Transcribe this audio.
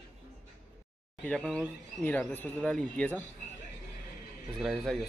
Aquí ya podemos mirar después de la limpieza, pues gracias a Dios.